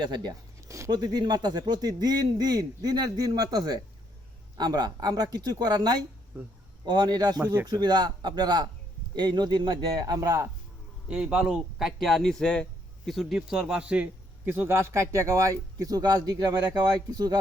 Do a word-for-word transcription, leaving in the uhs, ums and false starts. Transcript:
সাইডিয়া প্রতিদিন মারতাছে, প্রতিদিন দিন দিনের দিন মারতাছে। আমরা আমরা কিছু করার নাই। ওখানে এটা সুযোগ সুবিধা আপনারা এই নদীর মধ্যে আমরা এই বালু কাটিয়া নিচে কিছু ডিপসর বাসে, কিছু গাছ কাটিয়া খাওয়াই, কিছু গাছ ডিগরা মেরে খাওয়াই, কিছু গাছ।